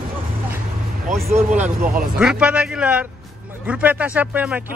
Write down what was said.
Osh zo'r bo'ladi, xudo xolasa. Gruppadagilar, gruppaga tashlab qo'yaman. Kim?